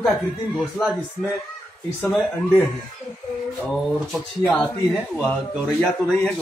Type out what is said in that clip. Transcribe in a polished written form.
का कृत्रिम घोंसला जिसमें इस समय अंडे हैं और पक्षियां आती हैं। वह गौरैया तो नहीं है।